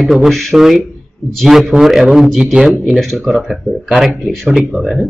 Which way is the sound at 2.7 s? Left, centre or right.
Centre.